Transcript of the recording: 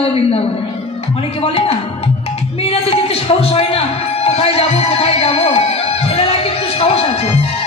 বৃন্দাবনে। অনেকে বলে না, মেয়েরা তো যেতে সাহস হয় না, কোথায় যাব কোথায় যাব। ছেলেরা কিন্তু সাহস আছে।